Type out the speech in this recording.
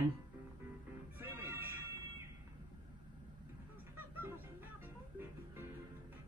Finish.